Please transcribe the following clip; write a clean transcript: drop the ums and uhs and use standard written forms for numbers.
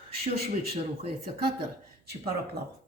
Що швидше рухається, катер чи пароплав?